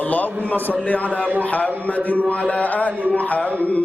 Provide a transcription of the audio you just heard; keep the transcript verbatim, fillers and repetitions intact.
اللهم صل على محمد وعلى آل محمد.